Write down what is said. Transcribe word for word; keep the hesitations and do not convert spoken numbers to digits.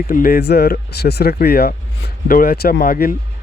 Laser शस्त्रक्रिया डोळ्याच्या मागील.